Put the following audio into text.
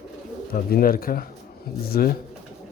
Ta winerka z.